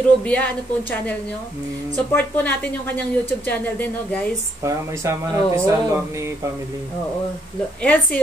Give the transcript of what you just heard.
Rubia, ano po ang channel nyo? Support po natin yung kanyang YouTube channel din, no, guys? Para may sama natin sa Lornie family. Oo. LC.